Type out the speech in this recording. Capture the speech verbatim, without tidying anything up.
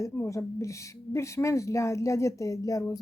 Може, більш, більш-менш для, для дітей, для розвитку.